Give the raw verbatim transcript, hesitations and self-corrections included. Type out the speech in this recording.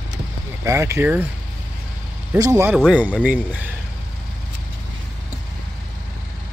Back here, there's a lot of room. I mean,